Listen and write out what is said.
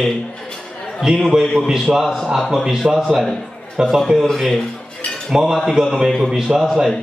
लिनुभएको विश्वास, आत्मविश्वासलाई र तपाईहरूले ममाथि गर्नुभएको विश्वासलाई।